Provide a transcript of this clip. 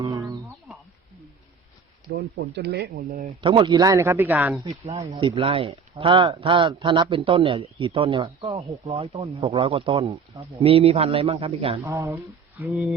หอมหอม โดนฝนจนเละหมดเลย ทั้งหมดกี่ไร่นะครับพี่การ 10 ไร่ครับ 10 ไร่ ถ้านับเป็นต้นเนี่ย กี่ต้นเนี่ย ก็600ต้นครับ 600กว่าต้น ครับผม มีพันธุ์อะไรบ้างครับพี่การ มี